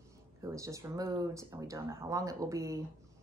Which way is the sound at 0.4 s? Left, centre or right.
Centre.